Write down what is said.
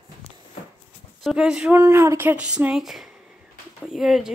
So guys, if you're wondering how to catch a snake, what you gotta do.